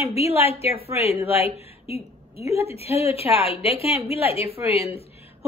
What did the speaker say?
Be like their friends. Like, you have to tell your child they can't be like their friends.